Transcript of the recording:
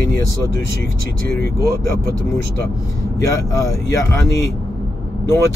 Следующих 4 года, потому что они, ну, это.